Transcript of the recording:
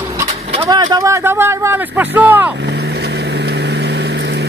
Давай, давай, давай, Иваныч, пошел!